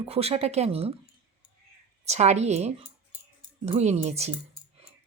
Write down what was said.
খোসাটাকে আমি ছাড়িয়ে ধুয়ে নিয়েছি।